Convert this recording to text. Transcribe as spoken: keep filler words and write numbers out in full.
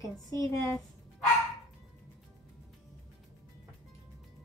Can see this.